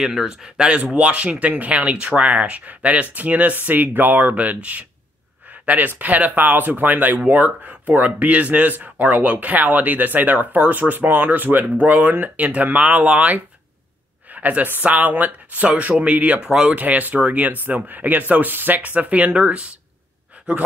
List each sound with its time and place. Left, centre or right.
0.0 s speech: centre; by 16.3 s right
16.3 s speech: centre
16.7 s speech: right